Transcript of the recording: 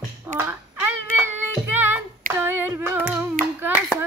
وقلبي اللي كان طاير بيوم كسر.